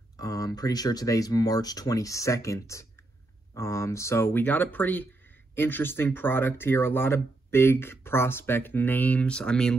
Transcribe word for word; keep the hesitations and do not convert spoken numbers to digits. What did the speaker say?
I'm pretty sure today's March twenty-second. Um, so we got a pretty interesting product here. A lot of big prospect names. I mean,